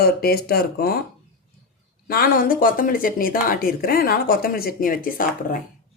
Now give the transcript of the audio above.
ஒரு டேஸ்ட்டாக இருக்கும். நானும் வந்து கொத்தமல்லி சட்னி தான் ஆட்டியிருக்கிறேன். நானும் கொத்தமல்லி சட்னியை வச்சு சாப்பிட்றேன்.